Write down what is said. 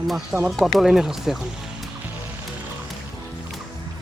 মাছটা আমার কত লাইনের হচ্ছে এখন।